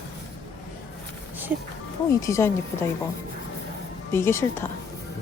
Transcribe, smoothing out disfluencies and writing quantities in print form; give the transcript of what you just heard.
10. 이 디자인 예쁘다, 이거. 근데 이게 싫다.